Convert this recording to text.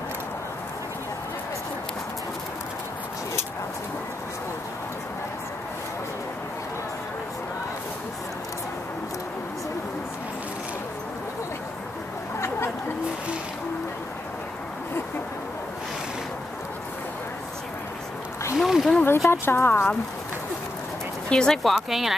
I know, I'm doing a really bad job. He was like walking and I